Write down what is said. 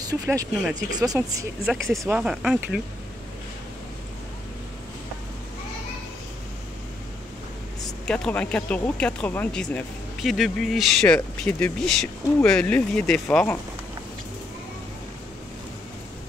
Soufflage pneumatique, 66 accessoires inclus. 84,99 €. Pied de biche ou levier d'effort.